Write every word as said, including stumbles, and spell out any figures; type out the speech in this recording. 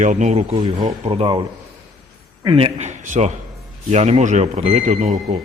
Я одну руку його продавлю. Ні, все. Я не можу його продавити одну руку.